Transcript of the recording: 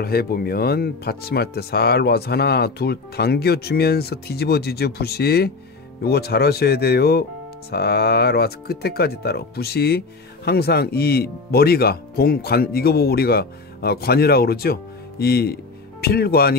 해보면 받침할 때 살 와서 하나 둘 당겨주면서 뒤집어지죠. 붓이 요거 잘 하셔야 돼요. 살 와서 끝에까지 따라. 붓이 항상 이 머리가 봉관, 이거 보고 우리가 관이라고 그러죠. 이 필관이.